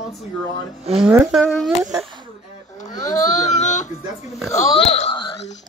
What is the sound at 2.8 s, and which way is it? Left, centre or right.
Baby cry, centre.